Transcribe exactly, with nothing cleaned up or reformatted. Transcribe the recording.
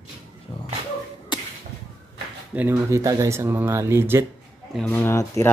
So, yan yung makita guys ang mga legit nga mga tira.